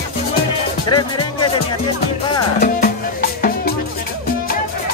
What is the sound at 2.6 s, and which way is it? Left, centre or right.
Music, left.